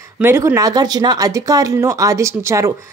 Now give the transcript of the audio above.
మెరుగు నాగార్జున అధికారులను ఆదేశించారు.